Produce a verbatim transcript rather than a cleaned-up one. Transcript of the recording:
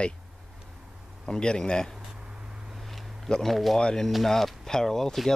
I'm getting there. Got them all wired in uh, parallel together.